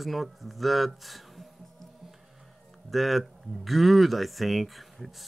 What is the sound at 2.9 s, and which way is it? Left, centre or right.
Speech, centre.